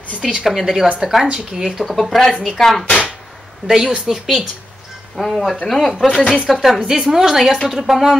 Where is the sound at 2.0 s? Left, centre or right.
Centre.